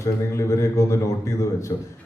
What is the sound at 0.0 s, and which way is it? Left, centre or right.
A man's voice, left.